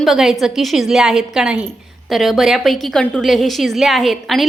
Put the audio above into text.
बघायचं की शिजले आहेत का नाही. तर बऱ्यापैकी कंटुरले हे शिजले आहेत आणि.